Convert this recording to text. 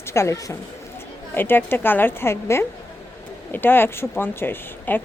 Collection, এটা একটা colour থাকবে, এটাও 150।